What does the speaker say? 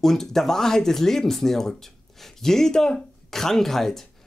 Und der Wahrheit des Lebens näher rückt. Jede Krankheit